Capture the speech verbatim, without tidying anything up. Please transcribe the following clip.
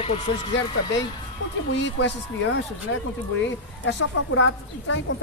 Condições, quiserem também contribuir com essas crianças, né? Contribuir, é só procurar, entrar em contato.